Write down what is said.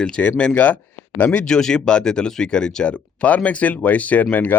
Chairman గా నమిత్ జోషి బాధ్యతలు స్వీకరించారు. ఫార్మెక్సిల్ వైస్ చైర్మన్ గా